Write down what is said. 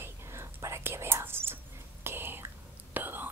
Para que veas que todo.